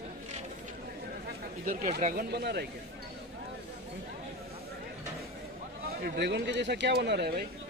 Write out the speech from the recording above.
इधर क्या ड्रैगन बना रहा है क्या? ये ड्रैगन के जैसा क्या बना रहा है भाई?